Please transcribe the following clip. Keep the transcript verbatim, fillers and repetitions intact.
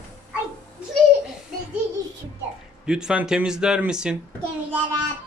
Ay, ne düşürdüm. Lütfen temizler misin? Temizlerim.